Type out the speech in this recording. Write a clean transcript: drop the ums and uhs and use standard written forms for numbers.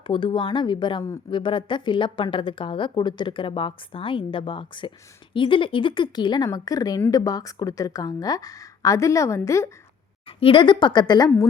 பொதுவான விபரத்தை ஃபில்லப் பண்ணுறதுக்காக கொடுத்துருக்கிற பாக்ஸ் தான் இந்த பாக்ஸு. இதுக்கு கீழே நமக்கு 2 பாக்ஸ் கொடுத்துருக்காங்க. அதில் வந்து இடது பக்கத்தில்.